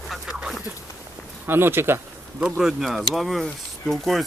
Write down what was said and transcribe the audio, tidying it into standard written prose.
А ну, чекай. Доброго дня, з вами спілкується.